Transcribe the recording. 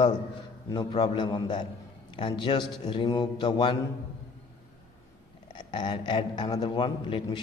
No problem on that. And just remove the one and add another one. Let me